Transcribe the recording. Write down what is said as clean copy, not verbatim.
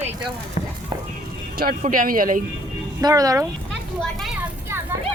চটপটি আমি জ্বালাই, ধরো ধরো।